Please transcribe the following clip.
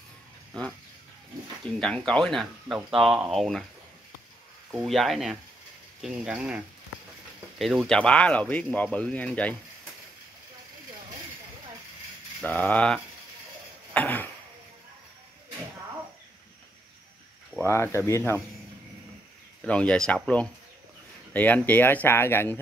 Đó. Chân cẳng cối nè, đầu to ồ nè, cu giái nè, chân cẳng nè, cây đuôi chà bá là biết bò bự nha anh chị. Đó. Quá trời pin không, cái đòn dài sọc luôn. Thì anh chị ở xa gần.